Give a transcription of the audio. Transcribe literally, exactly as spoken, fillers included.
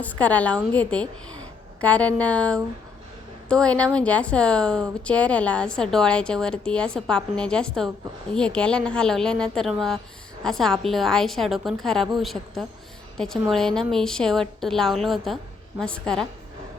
Mascara लावून घेते, कारण तो आहे ना म्हणजे असं चेहऱ्याला असं डोळ्याच्या वरती असं पापण्या जास्त हे केलं ना, हलवल्या ना, तर मग असं आपलं आय शॅडो पण खराब होऊ शकतं. त्याच्यामुळे ना मी शेवट लावलं होतं मस्करा.